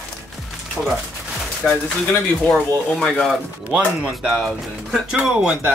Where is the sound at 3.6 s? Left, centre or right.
Centre.